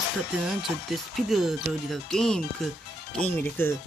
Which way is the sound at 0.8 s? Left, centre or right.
Centre.